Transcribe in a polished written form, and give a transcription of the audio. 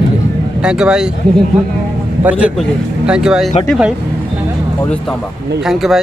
Thank you भाई। Thank you भाई। 35। Thank you भाई।